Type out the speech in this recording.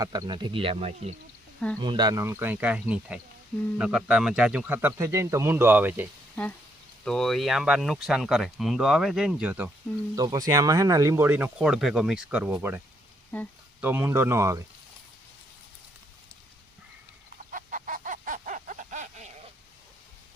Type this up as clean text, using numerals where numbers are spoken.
ખાતરના ઢગલામાં એટલે મુંડાનો ને કંઈ કાંઈ નહીં થાય. નકર તો આમાં જાજુ ખાતર થઈ જાય ને તો મુંડો આવે જાય. તો એ આંબાને નુકસાન કરે, મુંડો આવે જાય ને જો તો. તો પછી આમાં હે ને લીંબોળીનો ખોળ ભેગો મિક્સ કરવો પડે. તો મુંડો ન આવે.